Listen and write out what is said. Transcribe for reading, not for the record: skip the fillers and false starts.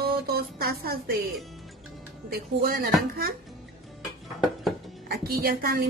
2 tazas de jugo de naranja. Aquí ya están.